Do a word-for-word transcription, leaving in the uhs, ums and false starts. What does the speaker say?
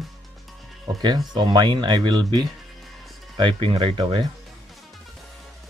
Okay, so mine I will be typing right away.